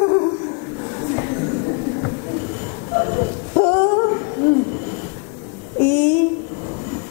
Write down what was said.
P, I.